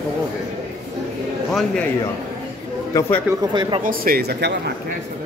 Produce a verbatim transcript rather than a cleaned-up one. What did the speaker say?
Eu vou ver. Olha aí, ó. Então foi aquilo que eu falei pra vocês. Aquela maquete.